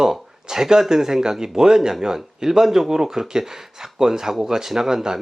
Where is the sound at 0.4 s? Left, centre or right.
Centre.